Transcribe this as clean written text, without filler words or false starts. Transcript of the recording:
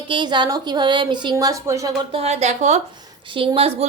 অনেকেই জানো কিভাবে শিং মাছ পরিষ্কার করতে হয়। দেখো শিং মাছগুলো।